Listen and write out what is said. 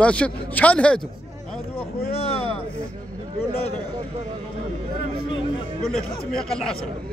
راشد شحال هادو؟ هادو أخويا قول له 300 قل 10.